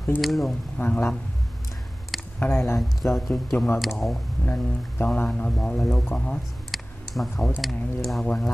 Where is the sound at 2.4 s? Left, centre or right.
Left.